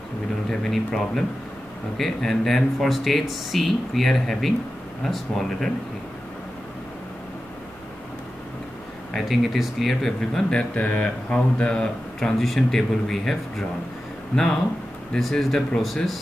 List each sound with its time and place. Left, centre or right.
0.5 s speech: centre
9.1 s speech: centre
10.5 s speech: left; by 13.7 s centre
14.3 s speech: left
15.1 s speech: centre